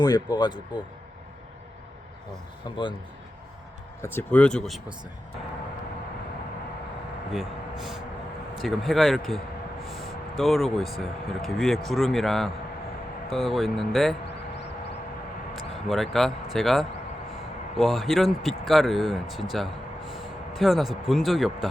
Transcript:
예뻐가지고 한번 같이 보여주고 싶었어요. 이게 지금 해가 이렇게 떠오르고 있어요. 이렇게 위에 구름이랑 떠오르고 있는데 뭐랄까, 제가 와, 이런 빛깔은 진짜 태어나서 본 적이 없다.